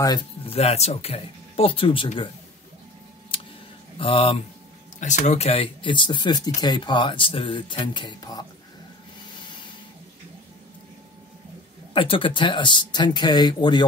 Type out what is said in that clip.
That's okay. Both tubes are good. I said, okay, it's the 50K pot instead of the 10K pot. I took a 10K audio.